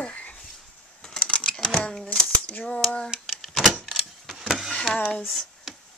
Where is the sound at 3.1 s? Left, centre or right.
Centre.